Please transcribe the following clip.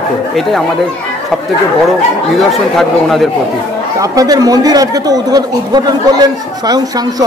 এটাই আমাদের সবথেকে বড় নিদর্শন থাকবে ওনাদের প্রতি। আপনাদের মন্দির আজকে তো উদ্ঘাটন করলেন স্বয়ং সাংসদ।